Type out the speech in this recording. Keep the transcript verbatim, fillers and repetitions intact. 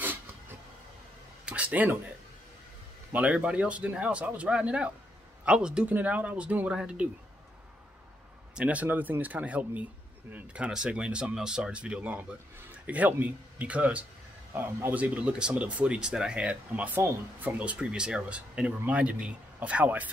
I stand on that. While everybody else was in the house, I was riding it out. I was duking it out. I was doing what I had to do. And that's another thing that's kinda helped me, and kinda segue into something else. Sorry, this video long, but it helped me because, um, I was able to look at some of the footage that I had on my phone from those previous eras, and it reminded me of how I felt.